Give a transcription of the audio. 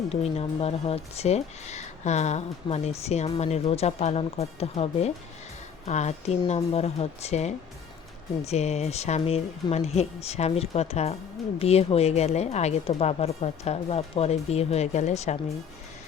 2 নম্বর হচ্ছে মানে সিয়াম মানে রোজা পালন করতে হবে। আর 3 নম্বর হচ্ছে যে স্বামীর কথা, বিয়ে হয়ে গেলে, আগে তো বাবার কথা বা পরে বিয়ে হয়ে গেলে স্বামী।